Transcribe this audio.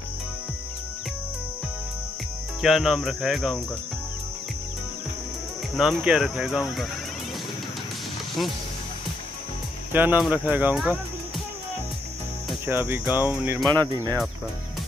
क्या नाम रखा है गांव का? नाम क्या रखा है गांव का? क्या नाम रखा है गांव का? अच्छा, अभी गांव निर्माणाधीन है आपका।